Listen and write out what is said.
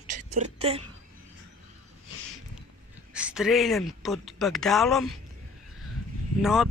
Četvrte. Streljan pod Bagdalom na.